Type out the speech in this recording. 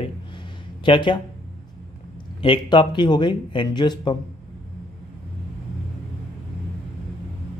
क्या क्या, एक तो आपकी हो गई एंजियोस्पर्म।